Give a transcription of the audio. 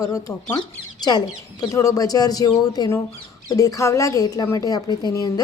કરો તો પણ ચાલે, પણ થોડો બજાર જેવો તેનો દેખાવ લાગે એટલા માટે આપણે તેની અંદર.